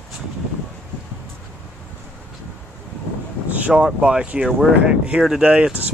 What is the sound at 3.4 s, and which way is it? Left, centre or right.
Wind, right.